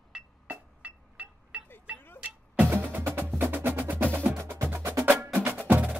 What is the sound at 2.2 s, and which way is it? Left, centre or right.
Music, right.